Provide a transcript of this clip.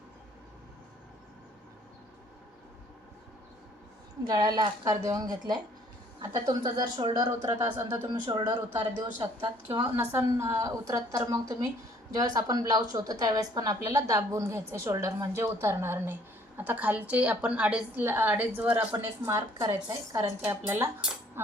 गळ्याला आकार देऊन घेतलाय. आता तुमचं जर शोल्डर उतरत असेल तर तुम्ही शोल्डर उतार देऊ शकतात, किंवा नसन उतरत तर मग तुम्ही ज्यावेळेस आपण ब्लाऊज शिवतो त्यावेळेस पण आपल्याला दाबून घ्यायचं आहे शोल्डर, म्हणजे उतरणार नाही. आता खालची आपण अडीचवर आपण एक मार्क करायचा आहे, कारण ते आपल्याला.